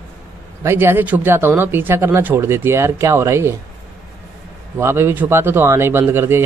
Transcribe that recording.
भाई जैसे छुप जाता हूँ ना पीछा करना छोड़ देती है यार, क्या हो रहा है ये। वहाँ पे भी छुपा तो आना ही बंद कर दिया।